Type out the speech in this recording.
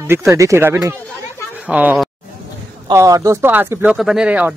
दिखेगा भी नहीं। और दोस्तों आज के ब्लॉग में बने रहे और।